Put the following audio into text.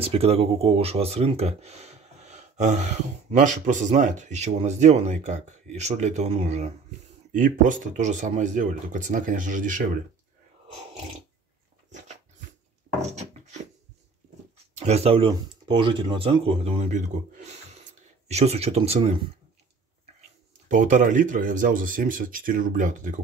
Принципе, когда Кока-Кола ушла с рынка, наши просто знают, из чего она сделана и как, и что для этого нужно. И просто то же самое сделали, только цена, конечно же, дешевле. Я ставлю положительную оценку этому напитку, еще с учетом цены. 1,5 литра я взял за 74 рубля.